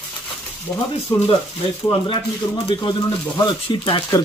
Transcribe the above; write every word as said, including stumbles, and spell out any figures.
बहुत ही सुंदर। मैं इसको अनरैप नहीं करूंगा because इन्होंने बहुत अच्छी पैक कर।